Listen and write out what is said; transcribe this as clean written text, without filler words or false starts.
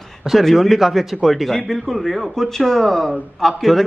अच्छा, रेयॉन भी काफी अच्छी क्वालिटी का है। जी बिल्कुल, रेयॉन कुछ आपके